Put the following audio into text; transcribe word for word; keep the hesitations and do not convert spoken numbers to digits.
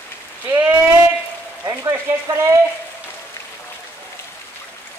Straight, hand को stretch करें।